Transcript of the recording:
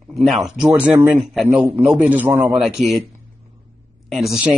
Now, George Zimmerman had no business running off on that kid, and it's a shame.